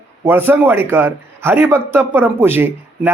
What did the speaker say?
वळसंगवाडीकर, हरिभक्त परमपूज्य.